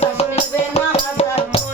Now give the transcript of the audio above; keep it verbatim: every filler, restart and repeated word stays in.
মিলবে না হাজার।